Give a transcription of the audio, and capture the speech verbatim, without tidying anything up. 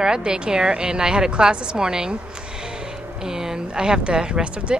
Are at daycare, and I had a class this morning, and I have the rest of the